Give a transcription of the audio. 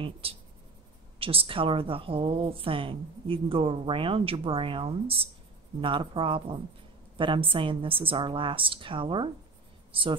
Just color the whole thing. You can go around your browns, not a problem. But I'm saying this is our last color. So